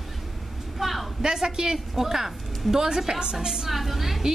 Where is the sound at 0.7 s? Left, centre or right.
Centre.